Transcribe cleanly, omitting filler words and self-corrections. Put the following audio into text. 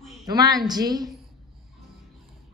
Lo mangi?